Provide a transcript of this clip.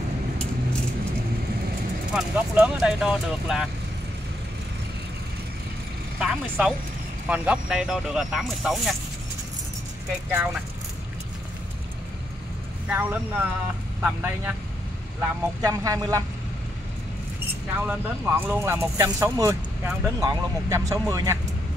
Hoành gốc lớn ở đây đo được là 86. Hoành gốc đây đo được là 86 nha. Cây cao nè. Cao lên tầm đây nha là 125. Cao lên đến ngọn luôn là 160, cao đến ngọn luôn 160 nha.